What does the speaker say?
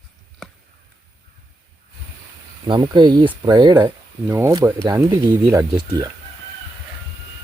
നമുക്ക് ഈ സ്പ്രേയുടെ നോബ് രണ്ട് രീതിയിൽ അഡ്ജസ്റ്റ് ചെയ്യാം.